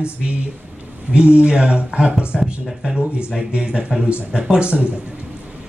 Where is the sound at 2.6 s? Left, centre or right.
Centre.